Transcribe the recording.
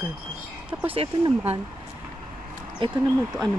Tapos ito naman to ano.